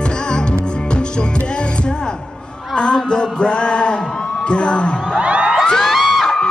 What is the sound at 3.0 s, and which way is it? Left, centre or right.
Music, left.